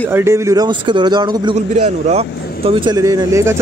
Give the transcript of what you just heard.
और डेविल हो रहा उसके द्वारा जाने को बिल्कुल भी रहन हो रहा, तो अभी चल रहे ना लेकर।